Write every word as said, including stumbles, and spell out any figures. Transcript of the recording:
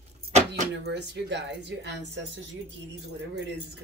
The universe, your guides, your ancestors, your deities, whatever it is, is